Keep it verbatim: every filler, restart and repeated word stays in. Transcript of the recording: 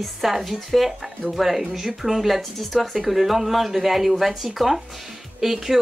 Ça vite fait, donc voilà, une jupe longue. La petite histoire, c'est que le lendemain je devais aller au Vatican et que